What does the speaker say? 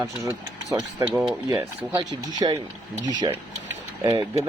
Że coś z tego jest. Słuchajcie, dzisiaj.